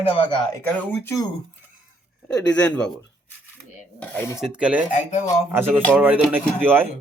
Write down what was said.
বাঁকা, এখানে উঁচু। এই ডিজাইন বাবুর একদম শীতকালে একদম। আশা করি সবার বাড়িতে অনেক খিচুড়ি হয়।